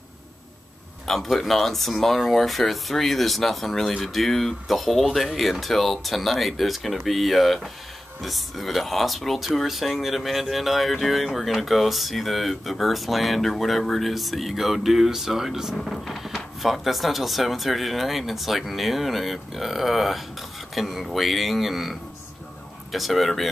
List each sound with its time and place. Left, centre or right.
1.0 s speech: centre
15.8 s speech: centre